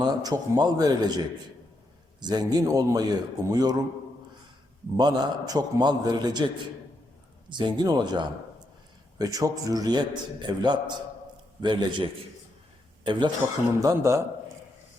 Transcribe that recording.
Çok mal verilecek. Zengin olmayı umuyorum. Bana çok mal verilecek. Zengin olacağım. Ve çok zürriyet, evlat verilecek. Evlat bakımından da.